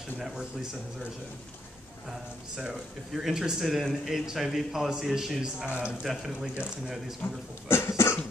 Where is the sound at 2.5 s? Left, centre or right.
Centre.